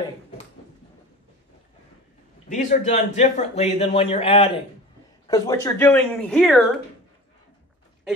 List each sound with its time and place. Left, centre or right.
2.5 s speech: left; by 6.8 s centre